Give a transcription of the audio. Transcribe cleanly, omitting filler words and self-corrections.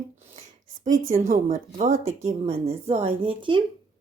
Спиці номер 2 такі в мене зайняті.